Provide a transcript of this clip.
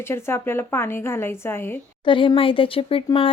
आपल्याला पाणी घालायचं आहे. तर हे मैद्याचे पीठ मळायला.